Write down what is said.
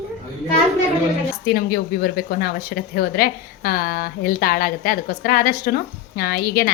ಜಾಸ್ತಿ ನಮಗೆ ಉಬ್ಬಿ ಬರಬೇಕು ಅನ್ನೋ ಅವಶ್ಯಕತೆ ಹೋದರೆ ಹೆಲ್ತ್ ಹಾಳಾಗುತ್ತೆ. ಅದಕ್ಕೋಸ್ಕರ ಆದಷ್ಟು ಹೀಗೆ.